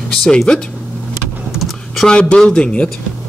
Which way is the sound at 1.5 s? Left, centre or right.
Centre.